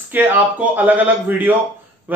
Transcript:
के आपको अलग अलग वीडियो।